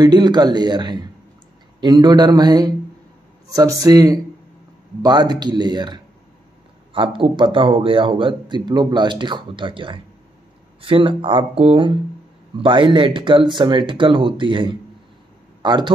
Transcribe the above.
Middle का layer है। Endoderm है सबसे बाद की लेयर। आपको पता हो गया होगा ट्रिप्लोब्लास्टिक होता क्या है। फिर आपको बाइलेटिकल सिमेट्रिकल होती है।